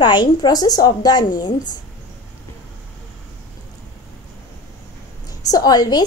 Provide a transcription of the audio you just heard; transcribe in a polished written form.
Frying process of the onions. So always